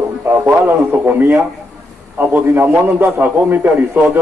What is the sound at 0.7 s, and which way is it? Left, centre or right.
A man's voice, right.